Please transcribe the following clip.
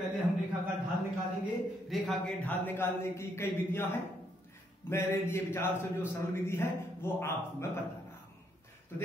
पहले हम रेखा का ढाल निकालेंगे। रेखा के ढाल निकालने की कई विधियां हैं। मेरे लिए विचार से जो सरल विधि है वो आपको मैं बता रहा हूं। तो।